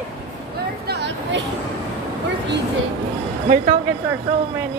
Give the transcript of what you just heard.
Where's the ugly? Where's EJ? My tokens are so many.